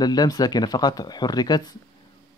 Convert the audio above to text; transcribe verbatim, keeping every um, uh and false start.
اللام ساكنة فقط حركت.